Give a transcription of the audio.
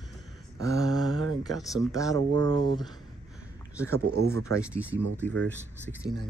Got some Battle World. There's a couple overpriced DC Multiverse, $16.99.